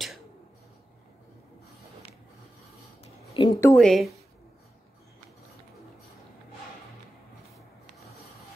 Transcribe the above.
Into a.